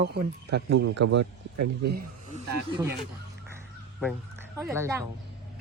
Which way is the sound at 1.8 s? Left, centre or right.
Right.